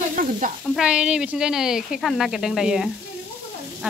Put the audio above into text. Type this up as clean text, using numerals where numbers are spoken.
ओमफ्राय नैबेथिंजाय नै केक हानो नागिरदों दायो।